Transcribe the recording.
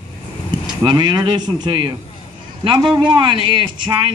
Let me introduce them to you. Number one is China.